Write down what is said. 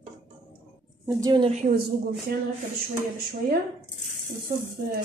نبداو نرحيو الزقوقو نتاعنا هكا بشوية بشوية، نصب.